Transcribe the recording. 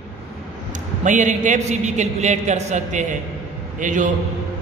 Measuring tape से भी calculate कर सकते हैं। ये जो।